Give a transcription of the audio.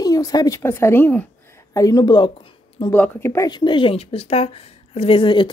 Sabe, de passarinho? Ali no bloco. No bloco aqui pertinho da gente. Por isso tá, às vezes eu